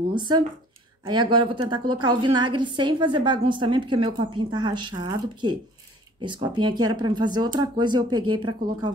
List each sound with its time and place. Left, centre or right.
0.1 s a woman's voice: centre